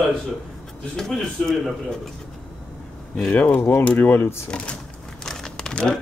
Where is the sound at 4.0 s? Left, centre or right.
Left.